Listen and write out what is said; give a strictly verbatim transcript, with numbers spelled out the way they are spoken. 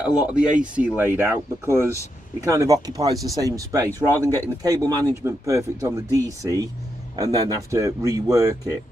A lot of the A C laid out because it kind of occupies the same space, rather than getting the cable management perfect on the D C and then have to rework it.